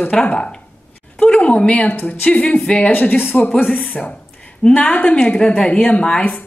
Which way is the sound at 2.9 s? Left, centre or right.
Left.